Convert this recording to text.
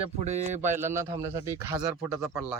पुढे बैलांना थांबण्यासाठी 1000 फुटाचा पल्ला.